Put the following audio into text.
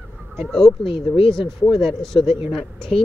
And openly, the reason for that is so that you're not tainted.